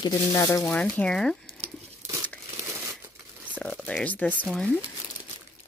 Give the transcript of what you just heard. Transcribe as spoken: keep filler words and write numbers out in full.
Get another one here. So there's this one.